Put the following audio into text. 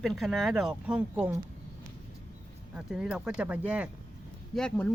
เป็นคะน้าดอกฮ่องกง ทีนี้เราก็จะมาแยกเหมือน